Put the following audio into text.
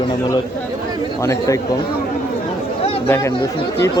তুলনামূলক অনেকটাই কম। দেখেন রসুন কি।